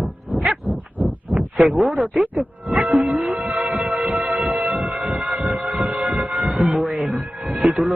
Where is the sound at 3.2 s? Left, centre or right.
Centre.